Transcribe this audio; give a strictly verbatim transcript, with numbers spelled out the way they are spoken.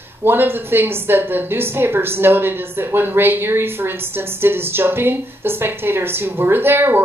One of the things that the newspapers noted is that when Ray Ewry, for instance, did his jumping, the spectators who were there were